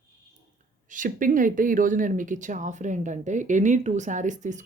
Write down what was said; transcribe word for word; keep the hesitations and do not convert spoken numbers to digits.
Shipping అయితే ఈరోజు నేను మీకు ఇచ్చే ఆఫర్ ఏంటంటే, ఎనీ టూ శారీస్ తీసుకు.